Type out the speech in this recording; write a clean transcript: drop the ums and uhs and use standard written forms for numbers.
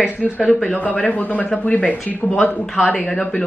Specially उसका जो pillow cover है वो तो मतलब पूरी बेडशीट को बहुत उठा देगा जब पिलो।